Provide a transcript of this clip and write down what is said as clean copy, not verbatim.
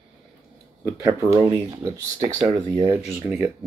The pepperoni that sticks out of the edge is going to get